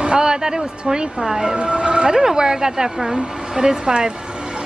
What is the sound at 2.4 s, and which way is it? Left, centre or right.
A woman's voice, right.